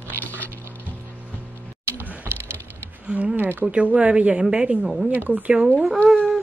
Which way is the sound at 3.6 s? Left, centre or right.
Right.